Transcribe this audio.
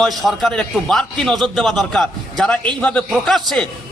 সরকারের একটু বাড়তি নজর দেওয়া দরকার, যারা এইভাবে প্রকাশ্যে।